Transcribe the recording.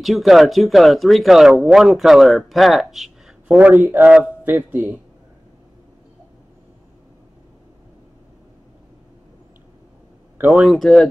2 color, 2 color, 3 color, 1 color, patch, 40 of 50. Going to